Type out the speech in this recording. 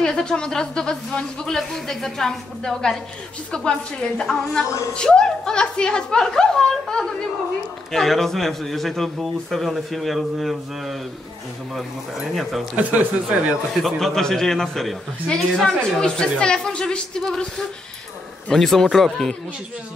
Ja zaczęłam od razu do was dzwonić, w ogóle wózek zaczęłam, kurde, ogarniać. Wszystko byłam przejęta, a ona, ciul, ona chce jechać po alkohol, ona do mnie mówi. Nie, ja rozumiem, że jeżeli to był ustawiony film, ja rozumiem, że można było tak, ale ja nie wiem całą To jest na serio, to jest To się dzieje na serio. Ja nie chciałam ci mówić przez telefon, żebyś ty po prostu Oni są okropni. nie był.